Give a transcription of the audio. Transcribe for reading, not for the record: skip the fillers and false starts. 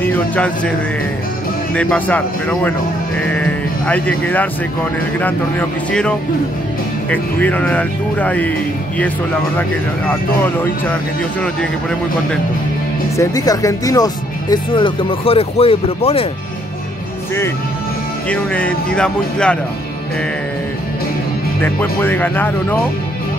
Tenido chances de pasar, pero bueno, hay que quedarse con el gran torneo que hicieron, estuvieron a la altura y eso la verdad que a todos los hinchas de Argentinos Juniors tienen que poner muy contentos. ¿Sentís que Argentinos es uno de los que mejores juega y propone? Sí, tiene una identidad muy clara. Después puede ganar o no.